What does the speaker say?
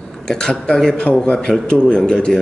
그러니까 각각의 파워가 별도로 연결되어.